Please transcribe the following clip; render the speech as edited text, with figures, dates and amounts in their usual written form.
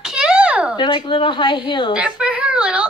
Cute. They're like little high heels. They're for her little